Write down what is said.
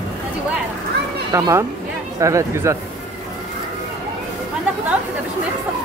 هذه واعرة. Tamam. Evet, güzel. غناخذ واحدة باش ما يخسرش.